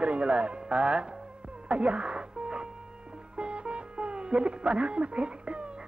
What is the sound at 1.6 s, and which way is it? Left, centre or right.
Music, right.